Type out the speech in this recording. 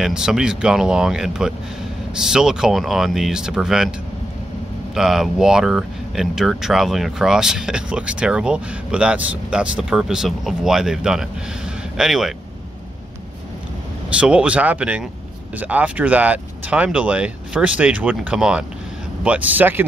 And somebody's gone along and put silicone on these to prevent water and dirt traveling across. It looks terrible, but that's the purpose of why they've done it. Anyway, so what was happening is after that time delay, first stage wouldn't come on, but second